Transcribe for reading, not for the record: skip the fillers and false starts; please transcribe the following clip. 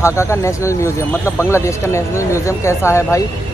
ढाका का national museum, मतलब बांग्लादेश का नेशनल म्यूजियम कैसा है भाई।